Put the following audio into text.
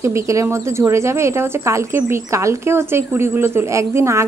বিকেলের মধ্যে ঝরে যাবে। এটা হচ্ছে কালকে হচ্ছে এই কুড়িগুলো একদিন আগে।